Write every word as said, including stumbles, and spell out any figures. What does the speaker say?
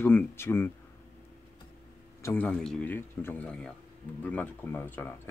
지금 지금 정상이지, 그지? 지금 정상이야. 물만 두 컵 마셨잖아.